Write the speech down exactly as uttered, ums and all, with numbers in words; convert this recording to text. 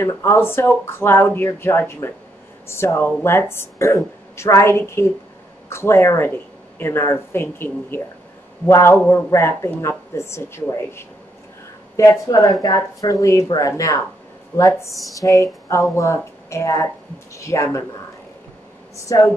Also cloud your judgment. So let's try to keep clarity in our thinking here while we're wrapping up the situation. That's what I've got for Libra. Now, let's take a look at Gemini. So